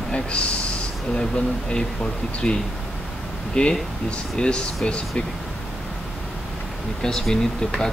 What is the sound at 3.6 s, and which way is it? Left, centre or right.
Speech, centre.